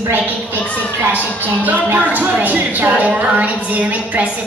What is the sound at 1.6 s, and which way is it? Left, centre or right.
A woman's voice, right.